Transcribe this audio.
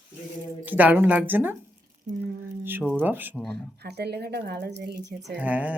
কি দারুণ লাগছে না? সৌরভ সুমনা। হাতের লেখাটা ভালো যে লিখেছে। হ্যাঁ।